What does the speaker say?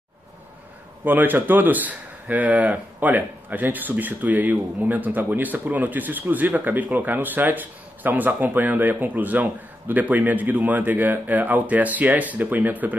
Boa noite a todos. Olha, a gente substitui aí o Momento Antagonista por uma notícia exclusiva, acabei de colocar no site. Estamos acompanhando aí a conclusão do depoimento de Guido Mantega ao TSE. Esse depoimento foi